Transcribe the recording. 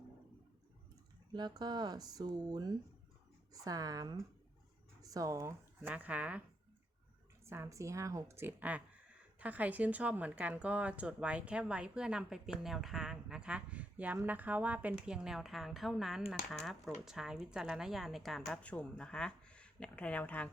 แล้วก็0 3 2นะคะ3 4 5 6 7อ่ะ ถ้าใครชื่นชอบเหมือนกันก็จดไว้แคปไว้เพื่อนำไปเป็นแนวทางนะคะ ย้ำนะคะว่าเป็นเพียงแนวทางเท่านั้นนะคะ โปรดใช้วิจารณญาณในการรับชมนะคะ แนวทาง